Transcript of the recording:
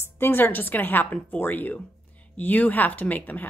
Things aren't just going to happen for you. You have to make them happen.